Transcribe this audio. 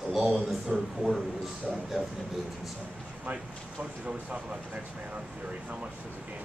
The lull in the third quarter was definitely a concern. Mike, coaches always talk about the next man up theory. How much does a game